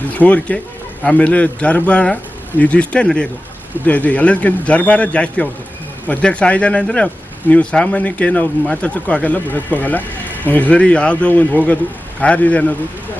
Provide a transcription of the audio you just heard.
ಸೋರಿಕೆ, ಆಮೇಲೆ ದರ್ಬಾರ, ಇದಿಷ್ಟೇ ನಡೆಯೋದು. ಇದು ಎಲ್ಲದಕ್ಕಿಂತ ದರ್ಬಾರ ಜಾಸ್ತಿ ಅವ್ರದ್ದು. ಅಧ್ಯಕ್ಷ ಆಗಿದ್ದಾನೆ ಅಂದರೆ ನೀವು ಸಾಮಾನ್ಯಕ್ಕೆ ಏನು ಅವ್ರು ಮಾತಾಡ್ಸೋಕ್ಕೂ ಆಗಲ್ಲ, ಬಿಡೋಕ್ಕೂ ಆಗಲ್ಲ. ಸರಿ, ಯಾವುದೋ ಒಂದು ಹೋಗೋದು, ಕಾರ್ ಇದೆ ಅನ್ನೋದು.